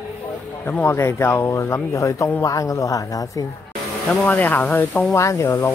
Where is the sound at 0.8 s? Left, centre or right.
Left.